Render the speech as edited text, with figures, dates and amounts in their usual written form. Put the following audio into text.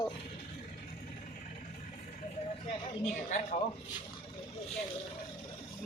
ที่นี่กับกัดเขา